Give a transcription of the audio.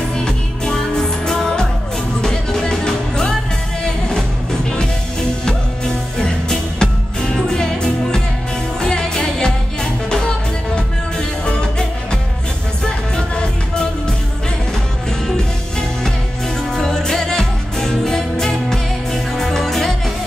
Once more, little bit non correre. Oh yeah, yeah. Oh yeah, oh yeah, oh yeah, yeah, yeah, yeah. Forte come un leone, aspetto la rivoluzione. Oh yeah, non correre. Oh yeah, non correre.